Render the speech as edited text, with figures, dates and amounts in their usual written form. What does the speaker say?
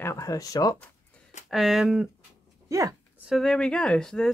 Out her shop. Yeah, so there we go. So